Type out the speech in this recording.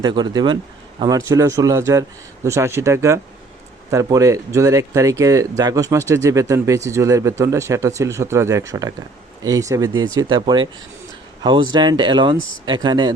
করে দেবেন। আমার ছিল 16,280 টাকা। তারপরে জুলাইয়ের 1 তারিখে আগস্ট মাসের যে বেতন পেয়েছি, জুলাইয়ের বেতনটা, সেটা ছিল 17,100 টাকা, এই হিসাবে দিয়েছি। তারপরে house rent allowance এখানে।